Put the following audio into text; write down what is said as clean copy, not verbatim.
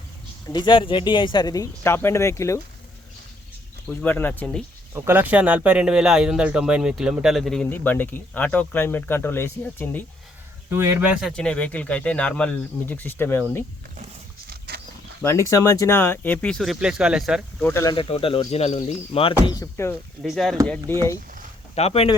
Dzire ZDI sir ఇది. Top end vehicle, push button వచ్చింది. 1,42,598 కిలోమీటర్లు తిరిగింది బండికి. Auto climate control AC వచ్చింది. Two air bags వచ్చినాయి వెహికల్కి అయితే. నార్మల్ మ్యూజిక్ సిస్టమే ఉంది. బండికి సంబంధించిన ఏ పీసు రిప్లేస్ కాలేదు సార్. టోటల్ అంటే టోటల్ ఒరిజినల్ ఉంది. Maruti Swift Dzire ZDI top end.